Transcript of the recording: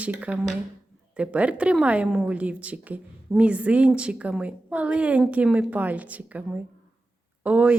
Тепер тримаємо олівчики мізинчиками, маленькими пальчиками. Ой,